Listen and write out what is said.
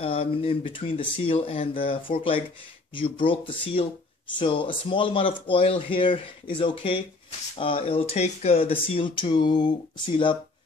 In between the seal and the fork leg, you broke the seal. So a small amount of oil here is okay. It'll take the seal to seal up.